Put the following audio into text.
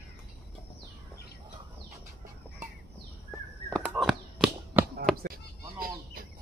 1 all.